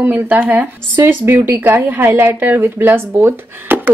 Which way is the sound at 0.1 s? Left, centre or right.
Right.